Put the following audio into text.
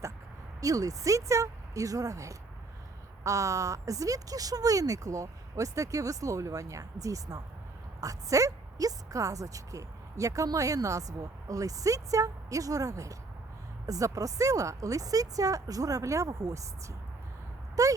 Так, і лисиця, і журавель. А звідки ж виникло ось таке висловлювання? Дійсно. А це із казочки, яка має назву "Лисиця і журавель". Запросила лисиця журавля в гості. Та й